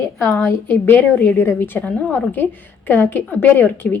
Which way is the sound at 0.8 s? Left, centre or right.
Left.